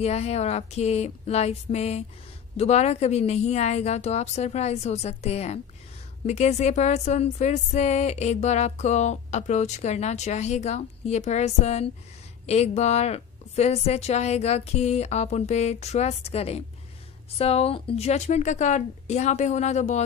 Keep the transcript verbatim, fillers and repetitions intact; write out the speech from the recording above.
गया है और आपके लाइफ में दोबारा कभी नहीं आएगा, तो आप सरप्राइज हो सकते हैं, because ये पर्सन फिर से एक बार आपको अप्रोच करना चाहेगा। ये पर्सन एक बार फिर से चाहेगा कि आप उन पे ट्रस्ट करें। सो जजमेंट का कार्ड यहाँ पे होना तो बहुत।